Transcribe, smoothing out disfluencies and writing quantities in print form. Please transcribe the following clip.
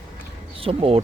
ส้มโอ